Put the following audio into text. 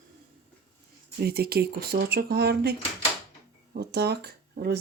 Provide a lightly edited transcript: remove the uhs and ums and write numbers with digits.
Ось такий кусочок гарний. Отак.